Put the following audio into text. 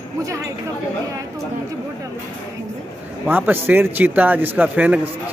मुझे हाइट का फोबिया है तो मुझे बहुत डर लगता है। वहाँ पर शेर चीता जिसका फैन।